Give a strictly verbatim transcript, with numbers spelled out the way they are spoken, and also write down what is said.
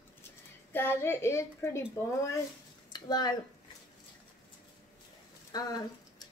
Guys, it is pretty boring. Like, um,